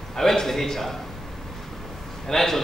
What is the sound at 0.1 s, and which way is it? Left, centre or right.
Speech, centre.